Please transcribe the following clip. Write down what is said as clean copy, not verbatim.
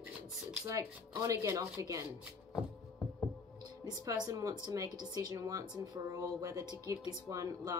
It's like on again, off again. This person wants to make a decision once and for all whether to give this one love.